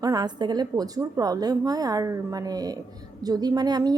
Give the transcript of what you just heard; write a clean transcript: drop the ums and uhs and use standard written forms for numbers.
কারণ আসতে গেলে প্রচুর প্রবলেম হয়। আর মানে যদি মানে আমি।